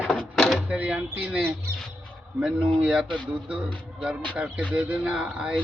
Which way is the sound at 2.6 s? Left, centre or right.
Centre.